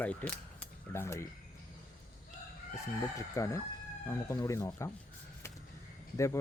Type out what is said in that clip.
ആയിട്ട് ഇടാൻ കഴിയും. സിമ്പിൾ ട്രിക്കാണ്, നമുക്കൊന്നുകൂടി നോക്കാം. ഇതേപോലെ.